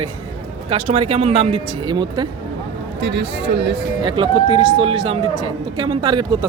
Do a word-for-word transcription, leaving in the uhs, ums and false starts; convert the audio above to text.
কাস্টমারে কেমন দাম দিচ্ছে এই মুহূর্তে? তিরিশ চল্লিশ। এক লক্ষ তিরিশ চল্লিশ দাম দিচ্ছে। তো কেমন টার্গেট করতে?